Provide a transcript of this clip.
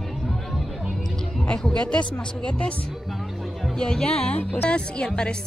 Hay juguetes, más juguetes. Y allá, pues, y al parecer.